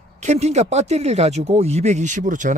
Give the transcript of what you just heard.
캠핑카 배터리를 가지고 220으로 전환.